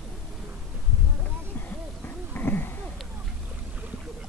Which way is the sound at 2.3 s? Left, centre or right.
Left.